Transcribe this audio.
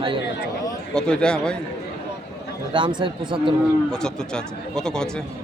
কত এটা ভাই? দাম চাই 75 ভাই। 75 চাচ্ছে। কত কচ্ছে?